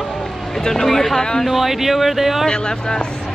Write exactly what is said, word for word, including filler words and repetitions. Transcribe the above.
I don't know. We have no idea where they are. They left us.